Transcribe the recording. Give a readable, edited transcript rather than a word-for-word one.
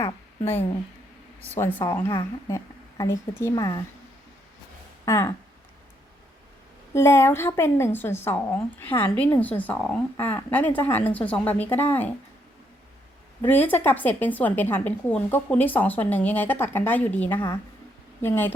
กับ1ส่วน2ค่ะ เนี่ย อันนี้คือที่มา แล้วถ้าเป็น1ส่วน2หารด้วย1ส่วน2นักเรียนจะหาร1ส่วน2แบบนี้ก็ได้ หรือจะกลับเศษเป็นส่วนเป็นฐานเป็นคูณ ก็คูณด้วย2ส่วน1ยังไงก็ตัดกันได้อยู่ดีนะคะ ยังไง